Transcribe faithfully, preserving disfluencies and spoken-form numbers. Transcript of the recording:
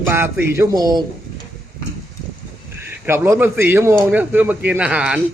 มาสี่ชั่วโมง ขับรถมาสี่ชั่วโมงเนี่ยเพื่อมากินอาหาร